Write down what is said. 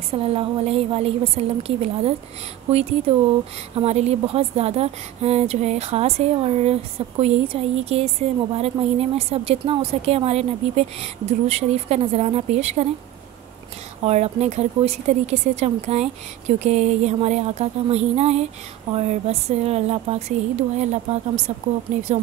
सल्लल्लाहु अलैहि वसल्लम की विलादत हुई थी, तो हमारे लिए बहुत ज़्यादा जो है ख़ास है। और सबको यही चाहिए कि इस मुबारक महीने में सब जितना हो सके हमारे नबी पे दुरूद शरीफ का नज़राना पेश करें और अपने घर को इसी तरीके से चमकाएं, क्योंकि ये हमारे आका का महीना है। और बस अल्लाह पाक से यही दुआ है, अल्लाह पाक हम सबको अपने।